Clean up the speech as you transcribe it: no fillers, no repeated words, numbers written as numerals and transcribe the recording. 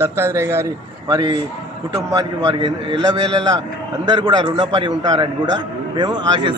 దత్తాత్రేయ గారి వారి కుటుంబానికి వారి ఎల్లవేళలా అందరూ కూడా రుణపడి ఉంటారని కూడా మేము ఆశిస్తున్నాం.